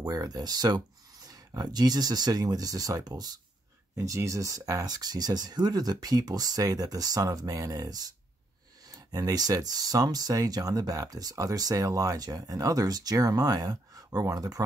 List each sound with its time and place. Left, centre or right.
0.1 s speech: right
3.9 s speech: right
9.1 s speech: right